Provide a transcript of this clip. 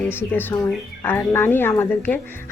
শীতের সময়। আর নানি আমাদেরকে।